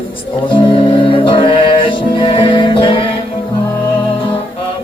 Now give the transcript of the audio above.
Sto.